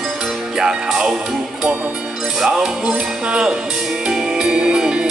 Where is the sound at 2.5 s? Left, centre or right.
Centre.